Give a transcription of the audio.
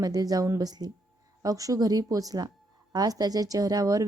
मध्ये जाऊन बसली. अक्षू घरी पोचला. आज त्याच्या चेहऱ्यावर.